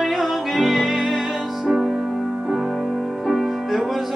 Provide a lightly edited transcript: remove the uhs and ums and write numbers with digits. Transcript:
Younger years, there was.